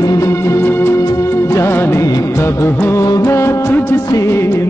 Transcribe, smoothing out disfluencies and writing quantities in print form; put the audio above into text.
जाने कब होगा तुझसे।